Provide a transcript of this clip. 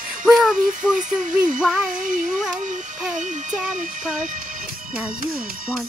We'll be forced to rewire you and repair your damaged parts. Now you have one.